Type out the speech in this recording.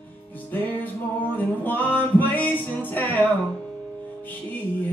'Cause there's more than one place in town. She.